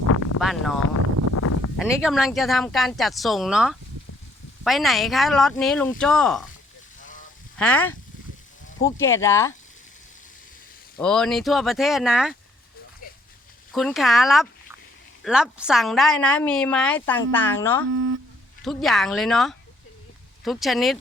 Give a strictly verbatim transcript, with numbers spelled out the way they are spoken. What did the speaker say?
บ้านน้อง อันนี้กำลังจะทำการจัดส่งเนาะ ไปไหนคะล็อตนี้ลุงโจ้ ฮะ ภูเก็ตเหรอ โอ้นี่ทั่วประเทศนะ คุณขารับ รับสั่งได้นะ มีไม้ต่างๆเนาะ ทุกอย่างเลยเนาะ ทุกชนิด